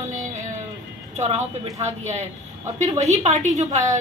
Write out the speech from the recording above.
उन्हें चौराहों पे बिठा दिया है। और फिर वही पार्टी जो